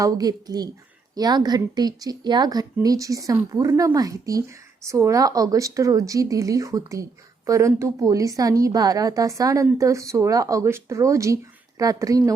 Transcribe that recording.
घेतली. या घटनेची संपूर्ण माहिती 16 ऑगस्ट रोजी दिली होती. परंतु पोलिसांनी 12 तासानंतर 16 ऑगस्ट रोजी रात्री 9.